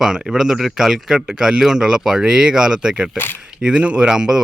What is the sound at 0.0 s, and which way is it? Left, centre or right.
Speech, centre.